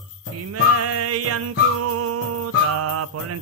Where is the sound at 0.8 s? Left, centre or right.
Right.